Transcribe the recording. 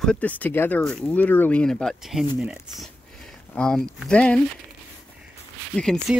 Put this together literally in about 10 minutes. Then you can see